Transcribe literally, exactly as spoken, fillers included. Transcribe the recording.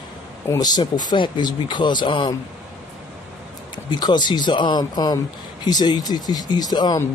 On a simple fact is because um because he's the um um he's a, he's, he's the um.